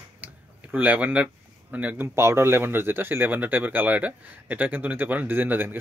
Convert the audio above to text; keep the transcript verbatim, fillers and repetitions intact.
একটু ল্যাভেন্ডার, মানে একদম পাউডার ল্যাভেন্ডার যেটা, সেই ল্যাভেন্ডার টাইপের কালার এটা, এটা কিন্তু নিতে পারেন। ডিজাইনটা দেখেন।